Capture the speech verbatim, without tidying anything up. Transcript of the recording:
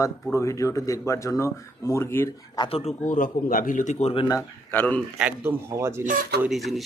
পুরো ভিডিওটি দেখবার জন্য। মুরগির এতটুকু রকম গাফিলতি করবেন না, কারণ একদম হওয়া জিনিস, তৈরি জিনিস।